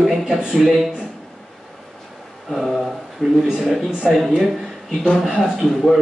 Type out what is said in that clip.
Encapsulate RemoveListener inside here, you don't have to worry.